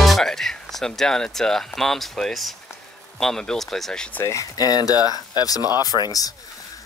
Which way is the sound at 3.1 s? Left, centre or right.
Centre.